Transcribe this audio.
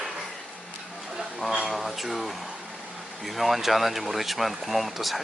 아주 유명한지 안 한지 모르겠지만 구마모토.